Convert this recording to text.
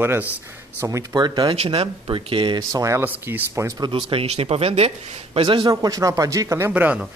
São muito importantes, né? Porque são elas que expõem os produtos que a gente tem para vender. Mas antes de eu continuar para a dica, lembrando,